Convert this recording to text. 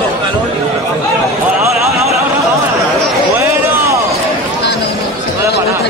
Ahora, ahora, ahora, ahora, ahora. Bueno. No le parado.